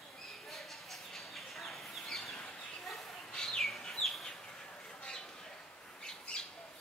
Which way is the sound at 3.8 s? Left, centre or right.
Centre.